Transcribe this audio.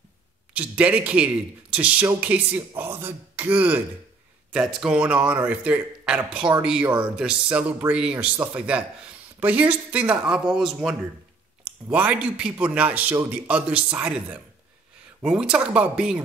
just dedicated to showcasing all the good that's going on, or if they're at a party or they're celebrating or stuff like that. But here's the thing that I've always wondered. Why do people not show the other side of them? When we talk about being